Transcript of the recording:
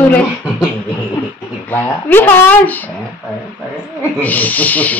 Vihansh.